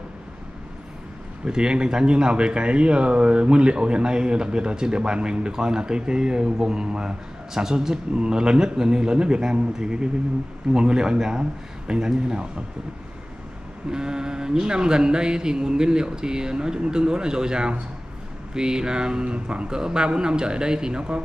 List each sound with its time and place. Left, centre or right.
1.4 s a man's voice: right
13.8 s speech: centre